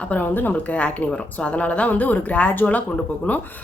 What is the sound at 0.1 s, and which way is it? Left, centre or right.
Speech, left.